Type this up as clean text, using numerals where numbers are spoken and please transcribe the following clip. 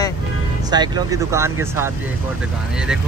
साइकिलों की दुकान के साथ ये एक और दुकान है, ये देखो।